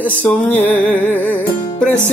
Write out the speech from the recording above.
Soñé.